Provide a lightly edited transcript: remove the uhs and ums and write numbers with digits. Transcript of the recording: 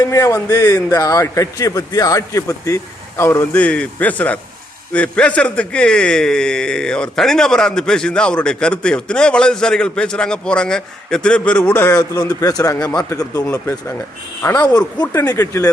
வந்து இந்த கட்சியை பற்றி, ஆட்சியை பற்றி அவர் வந்து பேசுகிறார். இது பேசுறதுக்கு அவர் தனிநபராக இருந்து பேசியிருந்தா அவருடைய கருத்து, எத்தனையோ வலதுசாரிகள் பேசுகிறாங்க, போகிறாங்க, எத்தனையோ பேர் ஊடகத்தில் வந்து பேசுகிறாங்க, மாற்று கருத்துவங்களை பேசுகிறாங்க. ஆனால் ஒரு கூட்டணி கட்சியில்.